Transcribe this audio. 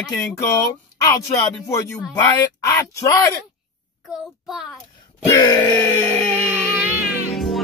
King Cole. I'll try before you buy it. I tried it. Go buy. Peace.